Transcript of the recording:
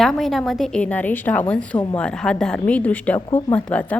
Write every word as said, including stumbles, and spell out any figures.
या महिन्यामध्ये येणारे श्रावण सोमवार हा धार्मिकदृष्ट्या खूप महत्त्वाचा.